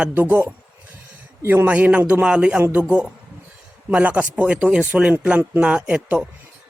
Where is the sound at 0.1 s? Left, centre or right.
Right.